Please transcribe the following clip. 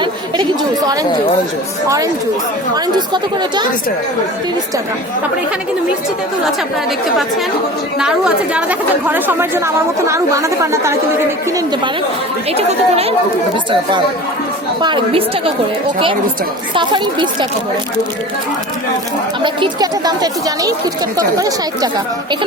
এটা কি juice? Orange juice. Orange juice. Orange juice. Orange juice কত করে এটা? 30 টাকা। তারপরে এখানে কিন্তু মিষ্টি তেঁতুল আছে, আপনারা দেখতে পাচ্ছেন। নাড়ু আছে, যারা দেখা যায় ঘরে সময়ের জন্য আমার মতো নাড়ু বানাতে পারে না, তারা কিন্তু এখানে কিনে নিতে পারেন। এটা কত করে? 20 টাকা পার। পার 20 টাকা করে। ওকে, সাফারি 20 টাকা করে। আমরা কিটক্যাটের দামটা একটু জানি। কিটক্যাট কত করে? 60 টাকা। এখানে।